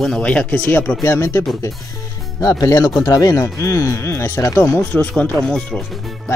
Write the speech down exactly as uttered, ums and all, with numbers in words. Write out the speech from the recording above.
Bueno, vaya que sí, apropiadamente, porque ah, peleando contra Venom. Mm, mm, eso era todo, monstruos contra monstruos.